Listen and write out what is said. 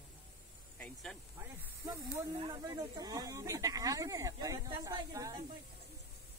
ហេងសិន មកមុននៅចុះ គេដាក់ហើយនេះ យើងតាំងទៅយើងតាំងទៅ។